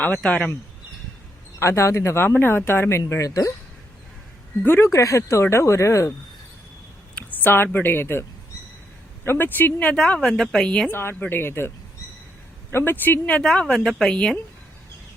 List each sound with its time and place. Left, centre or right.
0.2 s a woman's voice: centre
1.5 s speech: left
3.1 s speech: left
4.6 s speech: left
4.9 s speech: left
7.2 s speech: left
9.2 s speech: left
9.9 s a woman's voice: centre
10.9 s speech: left
12.7 s speech: left
13.6 s a woman's voice: centre